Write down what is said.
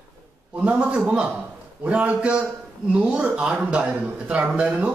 ഒന്നാമത്തെ ഉപമ, ഒരാൾക്ക് 100 ആടുണ്ടായിരുന്നു. എത്ര ആടുണ്ടായിരുന്നു?